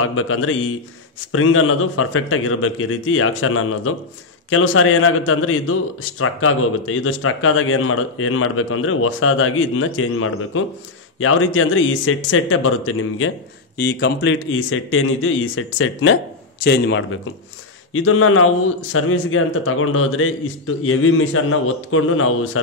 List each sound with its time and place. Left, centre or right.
0.0 s a man's voice: left
13.7 s a man's voice: left
16.6 s a man's voice: left